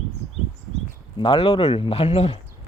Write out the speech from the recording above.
난로를.